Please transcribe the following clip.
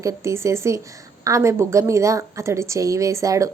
తీసేసి ఆమె బుగ్గ మీద అతడి చేయి వేశాడు.